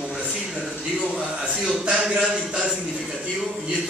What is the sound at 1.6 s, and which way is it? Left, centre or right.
Speech, centre.